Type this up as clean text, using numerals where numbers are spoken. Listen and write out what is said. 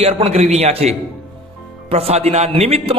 અર્પણ કરી રહ્યા છે. પ્રસાદીના નિમિત્ત.